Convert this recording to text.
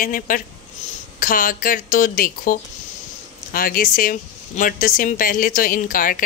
कहने पर खा कर तो देखो। आगे से मुर्तसिम पहले तो इनकार कर।